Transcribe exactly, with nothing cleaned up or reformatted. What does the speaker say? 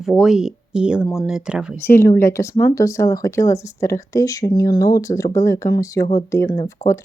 Хвої і лимонної трави. Всі люблять османтус, але хотіла застерегти, що New Notes зробили якимось його дивним, вкотре.